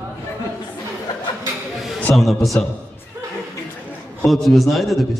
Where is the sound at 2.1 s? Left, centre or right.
Centre.